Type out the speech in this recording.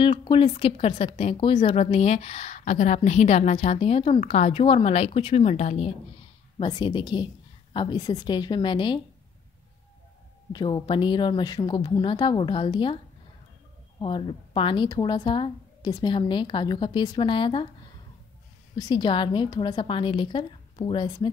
बिल्कुल स्किप कर सकते हैं, कोई ज़रूरत नहीं है। अगर आप नहीं डालना चाहते हैं तो काजू और मलाई कुछ भी मत डालिए। बस ये देखिए, अब इस स्टेज पे मैंने जो पनीर और मशरूम को भूना था वो डाल दिया और पानी थोड़ा सा जिसमें हमने काजू का पेस्ट बनाया था उसी जार में थोड़ा सा पानी लेकर पूरा इसमें।